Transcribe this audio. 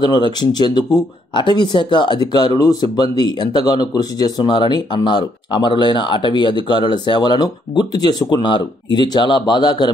రక్షించేందుకు అటవీశాఖ అధికారులు, సిబ్బంది ఎంతగానో కృషి చేస్తున్నారని అన్నారు. అమరులైన అటవీ అధికారుల సేవలను గుర్తు చేసుకున్నారు. ఇది చాలా బాధాకరం.